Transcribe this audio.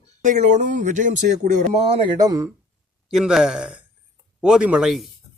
குழந்தைகளோடும் விஜயம் செய்யக்கூடிய ஒரு இடம் இந்த ஓதிமலை.